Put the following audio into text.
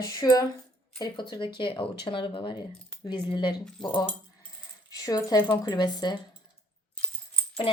Şu Harry Potter'daki o uçan araba var ya. Weasley'lerin. Bu o. Şu telefon kulübesi. Bu ne?